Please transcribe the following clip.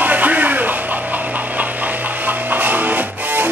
Nature.